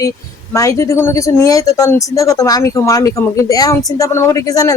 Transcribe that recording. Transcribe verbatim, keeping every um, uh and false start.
মাই যদি কোনো কিছু নিয়ে আইতো তখন চিন্তা করতাম আমি খামো আমি খামো, কিন্তু এখন চিন্তা ভাবনা করি কি জানেন?